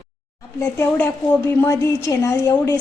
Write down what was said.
आपल्या तेवढ्या कोबीमध्येच आहे ना एवढे.